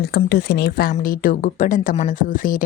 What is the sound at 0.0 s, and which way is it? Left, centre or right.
Speech, left.